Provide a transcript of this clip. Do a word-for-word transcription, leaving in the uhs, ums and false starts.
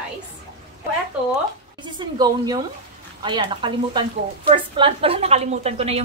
Guys. So, eto, this is Syngonium. Ayan, nakalimutan ko. First plant pala, nakalimutan ko na yung